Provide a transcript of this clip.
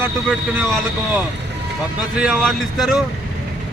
కట్టు పెట్టుకునే వాళ్ళకు పద్మశ్రీ అవార్డులు ఇస్తారు.